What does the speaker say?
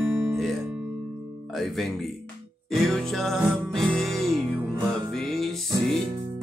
Ré. Aí vem Mi. Eu já amei uma vez, Si.